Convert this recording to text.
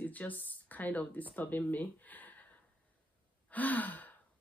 It's just kind of disturbing me.